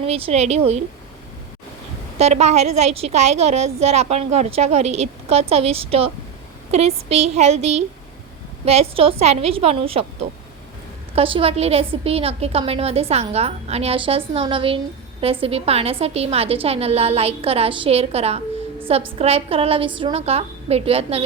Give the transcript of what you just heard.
Sandwich ready होईल. तर बाहेर जायची काय गरज, जर आपण घरच्या घरी इतकं चविष्ट, crispy, healthy veg toast sandwich बनवू शकतो. कशी वाटली रेसिपी नक्की कमेंटमध्ये सांगा आणि अशाच नवनवीन रेसिपी पाहण्यासाठी माझ्या चॅनलला लाईक करा, शेअर करा, सबस्क्राईब करायला विसरू नका. भेटूयात नवीन.